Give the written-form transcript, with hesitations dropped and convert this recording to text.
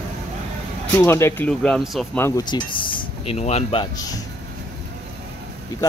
200 kilograms of mango chips in one batch. You can